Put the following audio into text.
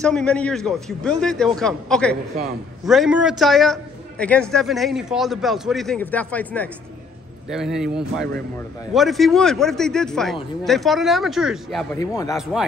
Tell me many years ago, if you build it, they will come. Okay. They will come. Ray Muratalla against Devin Haney for all the belts. What do you think if that fight's next? Devin Haney won't fight Ray Muratalla. What if he would? What if they did fight? He won't. They fought in amateurs. Yeah, but he won't. That's why.